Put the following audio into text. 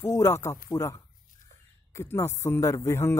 पूरा का पूरा कितना सुंदर विहंगम।